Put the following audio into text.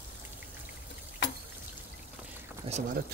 Hai să vă arăt.